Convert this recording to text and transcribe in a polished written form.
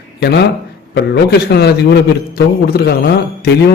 ஏன்னா இப்போ லோகேஷ் கனகராஜ் இவ்வளோ பேர் தொகை கொடுத்துருக்காங்கன்னா தெளிவாக.